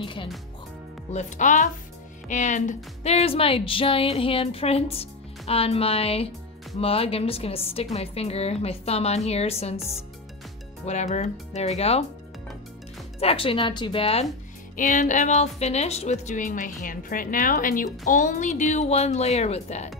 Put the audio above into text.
You can lift off, and there's my giant handprint on my mug. I'm just going to stick my thumb on here since whatever. There we go. It's actually not too bad. And I'm all finished with doing my handprint now, and you only do one layer with that.